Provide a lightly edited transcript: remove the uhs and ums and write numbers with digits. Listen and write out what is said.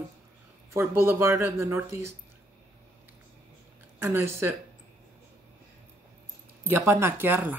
Fort Boulevard in the Northeast. And I said, "Ya pa naquearla."